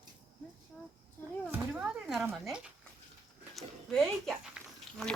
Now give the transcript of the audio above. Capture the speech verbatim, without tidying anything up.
ഒരുമാതിരി നിറം വന്നേ. വേവിക്കാം.